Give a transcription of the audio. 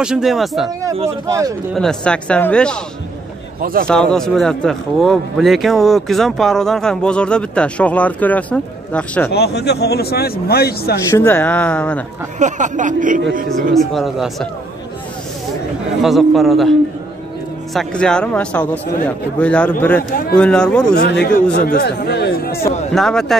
Boshim demasdan. Ko'zim qoshim. Mana 85 savdosi bo'lyapti. Xo'p, lekin u ho'kiz ham parodan ham bozorda bitta. Shoxlarni ko'ryapsizmi? Dahshat. Shoxiga xohlasangiz may ichsangiz. Shunday, ha, mana. Ho'kizimiz parodasi. Qozoq paroda. 8,5 mana savdosi bo'lyapti. Bo'ylari biri o'nlar bor, uzunligi uzun do'stlar. Navbatdagi.